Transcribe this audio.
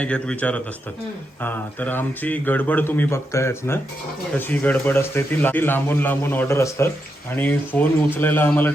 घेत विचारत असतात. हा, तर आमची गडबड तुम्ही बघतायच ना, कशी गडबड असते ती. लांबून लांबून ऑर्डर असतात आणि फोन उचलायला आम्हाला.